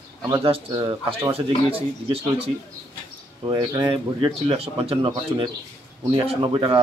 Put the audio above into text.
আমরা just customer সাথে গিয়েছি, জিজ্ঞেস করেছি, তো এখানে বডি রেট ছিল 155 ফরচুনের, উনি 190 টাকা।